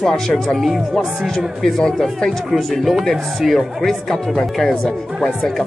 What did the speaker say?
Bonsoir chers amis, voici je vous présente French Cruise Reloaded sur Grace 95.5.